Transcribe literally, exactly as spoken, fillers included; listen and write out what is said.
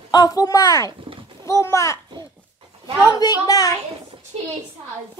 Oh, phô mai. Phô mai. From Việt Nam. Is cheese.